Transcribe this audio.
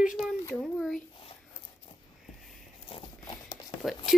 Here's one, don't worry. Put two.